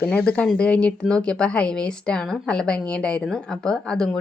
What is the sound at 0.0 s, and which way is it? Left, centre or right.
Speech, centre.